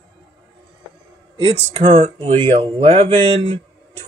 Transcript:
It's currently 11:20.